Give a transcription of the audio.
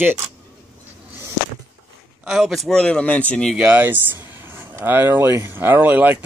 It. I hope it's worthy of a mention, you guys. I really like.